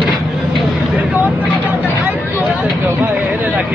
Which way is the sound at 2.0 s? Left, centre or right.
Right.